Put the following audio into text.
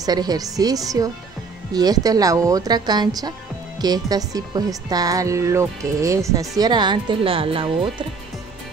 Hacer ejercicio. Y esta es la otra cancha, que esta sí pues está lo que es. Así era antes la otra.